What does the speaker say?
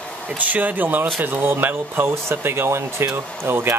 It should, you'll notice there's a little metal post that they go into, little guy.